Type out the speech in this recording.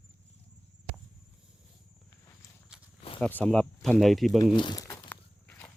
ครับสำหรับท่านใดที่เบิ่ง